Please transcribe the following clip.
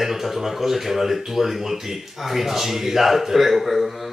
Hai notato una cosa che è una lettura di molti critici d'arte. Prego, prego.